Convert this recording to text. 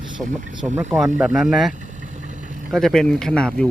สมนกรแบบนั้นนะ ก็จะเป็นขนาบอยู่